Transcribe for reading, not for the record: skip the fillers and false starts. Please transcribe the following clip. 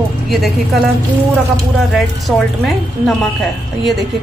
ये देखिए कलर पूरा का पूरा रेड सॉल्ट में नमक है। ये देखिए।